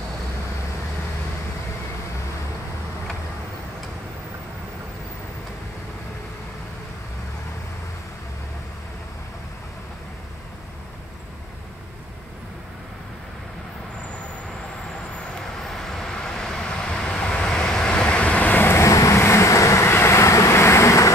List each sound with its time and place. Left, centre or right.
15.3 s vehicle: centre; by 18.6 s left
18.8 s vehicle: left